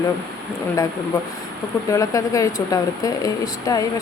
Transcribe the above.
ഉണ്ടാക്കുമ്പോൾ. അപ്പോൾ കുട്ടികളൊക്കെ അത് കഴിച്ചു കേട്ടോ, അവർക്ക് ഇഷ്ടമായി.